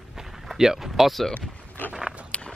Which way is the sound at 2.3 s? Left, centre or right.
Left.